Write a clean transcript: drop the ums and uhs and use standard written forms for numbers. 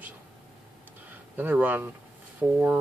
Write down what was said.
Then I run 4